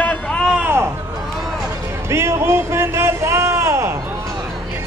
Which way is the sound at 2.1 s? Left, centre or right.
Right.